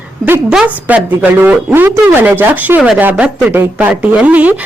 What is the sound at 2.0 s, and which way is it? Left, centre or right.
A woman's voice, right.